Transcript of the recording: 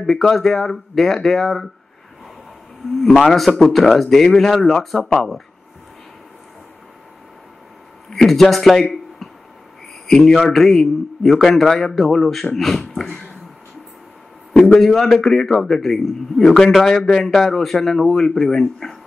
Because they are Manasaputras, they will have lots of power. It's just like in your dream, you can dry up the whole ocean. Because you are the creator of the dream. You can dry up the entire ocean and who will prevent?